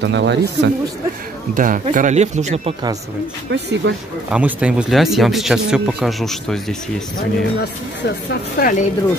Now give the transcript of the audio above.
Она Лариса. Да, королев нужно показывать. Спасибо. А мы стоим возле Аси, я вам сейчас все покажу, что здесь есть у нее. У нас с Австралией дружит.